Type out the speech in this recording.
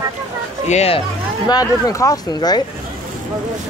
Yeah. Mad different costumes, right?